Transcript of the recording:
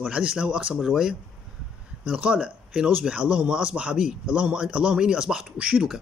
والحديث له أكثر من رواية. من قال حين يصبح اللهم أصبح بي، اللهم إني أصبحت أشهدك.